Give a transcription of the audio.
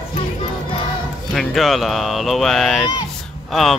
And go all the way. Oh.